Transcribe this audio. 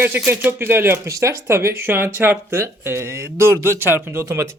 Gerçekten çok güzel yapmışlar. Tabi şu an çarptı. Durdu. Çarpınca otomatik.